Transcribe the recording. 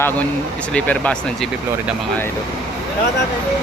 Bagong sleeper bus ng JB Florida, mga idol.